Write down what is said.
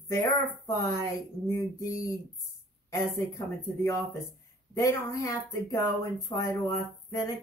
Verify new deeds as they come into the office. They don't have to go and try to authenticate.